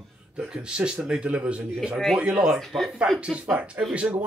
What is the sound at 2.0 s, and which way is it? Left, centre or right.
Speech, centre.